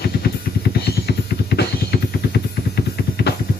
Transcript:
(no speech)